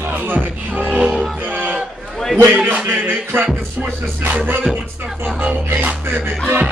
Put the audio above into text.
I'm like, hold up. Wait a minute, crack a swish a cigarette and stuff a whole eighth in it.